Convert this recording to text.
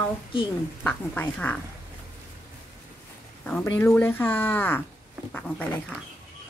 เอากิ่งปักลงไปค่ะ ปักลงไปในรูเลยค่ะ ปักลงไปเลยค่ะ